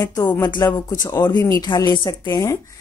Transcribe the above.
तो मतलब कुछ और भी मीठा ले सकते हैं।